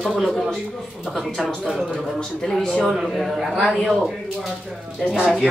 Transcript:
Como lo que escuchamos todos, lo que vemos en televisión, o lo que vemos en la radio. Ni siquiera.